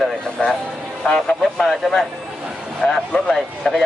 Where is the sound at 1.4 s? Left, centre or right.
Centre.